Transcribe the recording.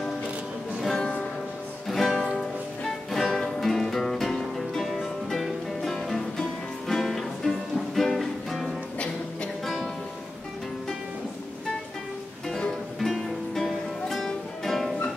(no speech)